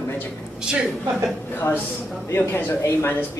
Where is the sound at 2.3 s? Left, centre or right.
Left.